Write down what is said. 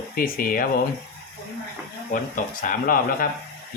ที่สี่ครับผม ฝนตก3 รอบแล้วครับ